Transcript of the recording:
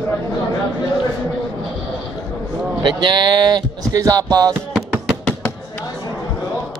Pěkně, hezký zápas.